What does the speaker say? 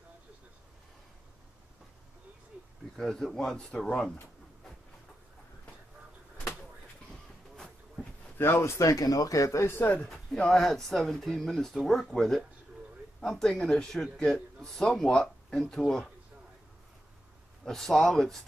Because it wants to run. See, I was thinking, okay, if they said, you know, I had 17 minutes to work with it, I'm thinking it should get somewhat into a solid state.